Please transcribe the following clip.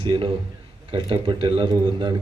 ಏನೋ ಕಷ್ಟಪಟ್ಟು ಎಲ್ಲರೂ ಹೊಂದಾಣಿಕೆ.